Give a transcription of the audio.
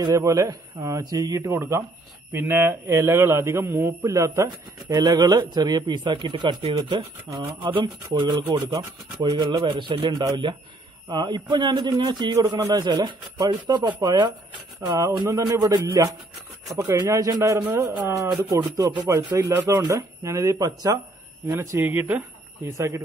ഇതേപോലെ ചീകിയിട്ട് കൊടുക്കാം. പിന്നെ ഇലകൾ, അധികം മൂപ്പില്ലാത്ത ഇലകൾ ചെറിയ പീസാക്കിയിട്ട് കട്ട് ചെയ്തിട്ട് അതും കോഴികൾക്ക് കൊടുക്കാം. കോഴികളുടെ വിരശല്യം ഉണ്ടാവില്ല. ഇപ്പൊ ഞാനിതിങ്ങനെ ചീകി കൊടുക്കണം എന്താ വെച്ചാൽ പഴുത്ത പപ്പായ ഒന്നും തന്നെ ഇവിടെ ഇല്ല. അപ്പൊ കഴിഞ്ഞ ആഴ്ച ഉണ്ടായിരുന്നത് അത് കൊടുത്തു. അപ്പൊ പഴുത്ത ഇല്ലാത്തതുകൊണ്ട് ഞാനിത് ഈ പച്ച ഇങ്ങനെ ചീകിയിട്ട് പീസാക്കിയിട്ട്.